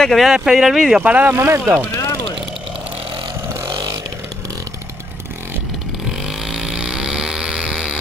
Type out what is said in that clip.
Que voy a despedir el vídeo, parada un momento.